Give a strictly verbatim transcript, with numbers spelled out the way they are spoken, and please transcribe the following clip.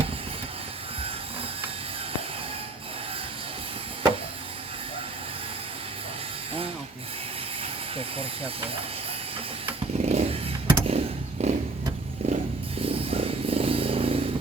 Ah, okay. So, four siya, four.